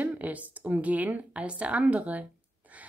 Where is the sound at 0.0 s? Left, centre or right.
Right.